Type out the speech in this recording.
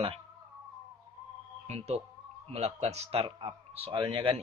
Lah untuk melakukan startup. Soalnya kan.